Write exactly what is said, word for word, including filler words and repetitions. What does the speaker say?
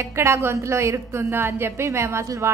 ఎక్కడ గొంతులో ఇరుకుతుందో అని చెప్పి మేము అసలు.